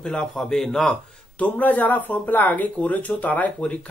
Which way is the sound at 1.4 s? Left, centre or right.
Left.